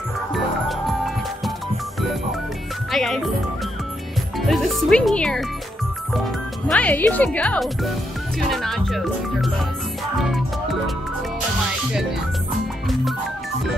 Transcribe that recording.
Hi guys. There's a swing here. Maya, you should go. Tuna nachos. These are best. Oh my goodness.